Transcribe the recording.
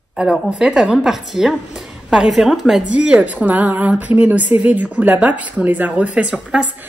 Alors en fait, avant de partir, ma référente m'a dit, puisqu'on a imprimé nos CV du coup là-bas, puisqu'on les a refaits sur place.